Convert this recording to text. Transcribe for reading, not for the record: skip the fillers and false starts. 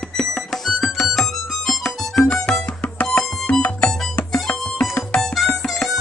(no speech)